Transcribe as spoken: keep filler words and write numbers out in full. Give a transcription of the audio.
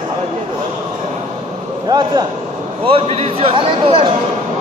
Yatın. O birinci.